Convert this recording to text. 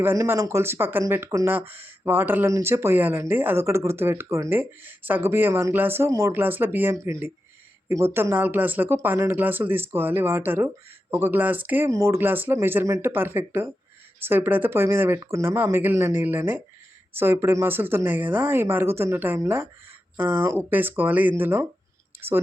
ఇవన్నీ మనం కొలిచి పక్కన పెట్టుకున్న వాటర్ల నుంచే పోయాలండి, అదొకటి గుర్తుపెట్టుకోండి. సగ్గుబియ్యం 1 గ్లాసు, 3 గ్లాసుల బియ్యం పిండి. ఈ మొత్తం 4 గ్లాసులకు 12 గ్లాసులు తీసుకోవాలి వాటరు. ఒక గ్లాస్కి 3 గ్లాసుల measurement perfect. So ఇప్పుడైతే పొయ్యి మీద పెట్టుకున్నాము ఆ మిగిలిన నీళ్ళని. సో ఇప్పుడు మసులుతున్నాయి కదా, ఈ మరుగుతున్న టైంలో ఉప్పు వేసుకోవాలి ఇందులో. సో.